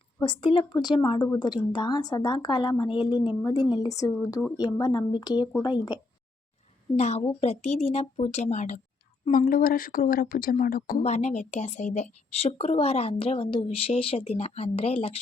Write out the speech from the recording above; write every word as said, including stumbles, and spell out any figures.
ಹೊಸ್ತಿಲ ಪೂಜೆ ಮಾಡುವುದರಿಂದ ಸದಾಕಾಲ ಮನೆಯಲ್ಲಿ ನೆಮ್ಮದಿ ನೆಲೆಸುವುದು ಎಂಬ ನಂಬಿಕೆಯೂ ಕೂಡ ಇದೆ. ನಾವು ಪ್ರತಿದಿನ ಪೂಜೆ ಮಾಡೋ ಮಂಗಳವಾರ, ಶುಕ್ರವಾರ ಪೂಜೆ ಮಾಡೋಕ್ಕೂ ತುಂಬಾ ವ್ಯತ್ಯಾಸ ಇದೆ. ಶುಕ್ರವಾರ ಅಂದರೆ ಒಂದು ವಿಶೇಷ ದಿನ, ಅಂದರೆ ಲಕ್ಷ್ಮೀ.